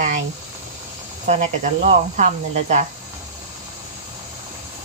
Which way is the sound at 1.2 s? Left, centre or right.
Right.